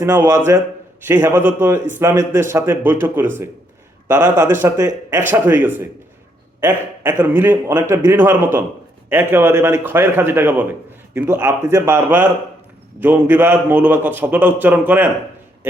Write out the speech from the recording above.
হাসিনা ওয়াজেদ সেই হেফাজত ইসলামীদের সাথে বৈঠক করেছে, তারা তাদের সাথে একসাথে হয়ে গেছে, এক মিলে অনেকটা বিলীন হওয়ার মতন, একেবারে মানে ক্ষয়ের খাজিটাকে বলে। কিন্তু আপনি যে বারবার জঙ্গিবাদ মৌলবাদ শব্দটা উচ্চারণ করেন,